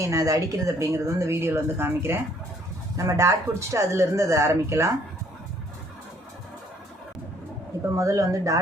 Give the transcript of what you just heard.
நான் அதை அடிக்கிறது அப்படிங்கிறது வந்து வீடியோவில் வந்து காமிக்கிறேன். நம்ம டாட் பிடிச்சிட்டு அதிலிருந்து அதை ஆரம்பிக்கலாம். இப்போ முதல்ல வந்து டாட்.